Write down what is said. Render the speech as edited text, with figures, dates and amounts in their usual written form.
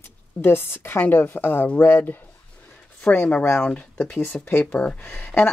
this kind of red frame around the piece of paper. And